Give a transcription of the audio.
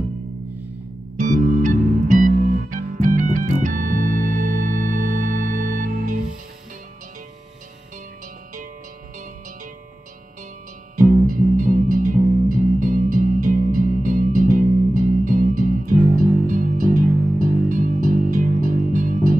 (no speech)